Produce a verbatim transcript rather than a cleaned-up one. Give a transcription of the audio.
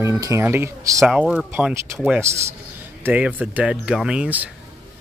Candy. Sour Punch Twists. Day of the Dead Gummies.